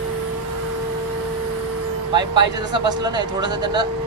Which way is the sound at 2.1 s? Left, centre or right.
Centre.